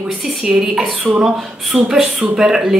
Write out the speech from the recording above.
Questi sieri e sono super super.